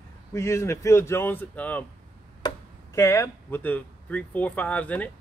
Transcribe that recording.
We're using the Phil Jones cab with the 3, 4, 5s in it.